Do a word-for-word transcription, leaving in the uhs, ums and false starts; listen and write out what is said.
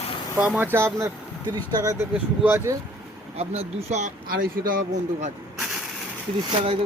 পাম আছে আপনার তিরিশ টাকা থেকে শুরু আছে, আপনার দুশো আড়াইশো টাকা পর্যন্ত আছে তিরিশ টাকায়।